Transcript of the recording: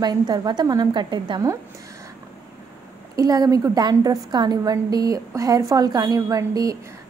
అయిన తర్వాత మనం కట్టేద్దాము. ఇలాగ మీకు డాండ్రఫ్ కానివ్వండి, హెయిర్ ఫాల్ కానివ్వండి,